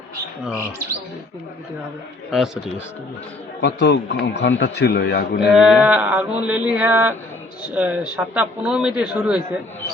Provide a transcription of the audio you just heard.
ও, 3 কোটি হবে। আচ্ছা, ঠিক আছে, ঠিক আছে। কত ঘন্টা ছিল এই আগুনের ইয়ে? আগুন লেলিহা 7টা 15 মিনিটে শুরু হয়েছে।